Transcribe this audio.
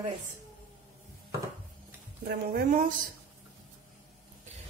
Vez. Removemos.